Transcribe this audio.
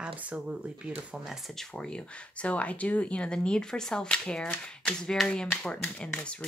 Absolutely beautiful message for you. So I do, you know, the need for self-care is very important in this.